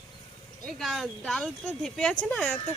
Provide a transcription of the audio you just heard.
এই ডালটা ধেপে আছে না, এত।